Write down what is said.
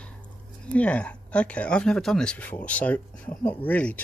Yeah, okay, I've never done this before, so I'm not really